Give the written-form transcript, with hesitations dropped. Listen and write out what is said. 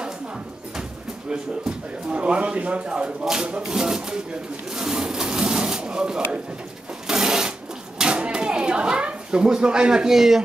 Da muss noch einer die.